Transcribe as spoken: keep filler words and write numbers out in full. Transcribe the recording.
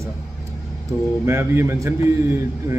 तो मैं अभी ये मेंशन भी।